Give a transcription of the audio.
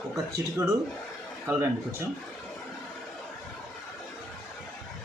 ఒక చిటికెడు కలర్ అండి కొంచెం.